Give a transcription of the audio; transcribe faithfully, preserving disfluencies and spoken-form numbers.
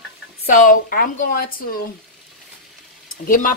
So I'm going to get my